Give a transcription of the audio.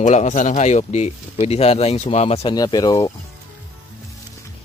Wala nga sanang hayop, di pwede sana tayong sumama sa nila, pero.